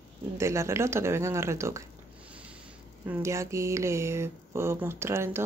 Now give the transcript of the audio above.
Del arreglo hasta que vengan a retoque. Ya aquí les puedo mostrar entonces.